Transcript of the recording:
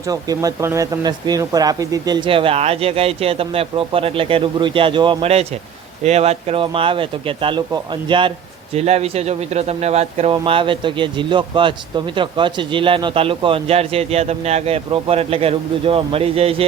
છો. કિંમત પણ મેં તમને સ્ક્રીન ઉપર આપી દીધેલ છે. હવે આ જે ગાય છે તમને પ્રોપર એટલે કે રૂબરૂ ક્યાં જોવા મળે છે એ વાત કરવામાં આવે તો કે તાલુકો અંજાર. જિલ્લા વિશે જો મિત્રો તમને વાત કરવામાં આવે તો કે જિલ્લો કચ્છ. તો મિત્રો, કચ્છ જિલ્લાનો તાલુકો અંજાર છે, ત્યાં તમને આ ગાય પ્રોપર એટલે કે રૂબરૂ જોવા મળી જાય છે.